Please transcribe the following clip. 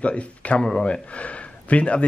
Got your camera on it. If you didn't have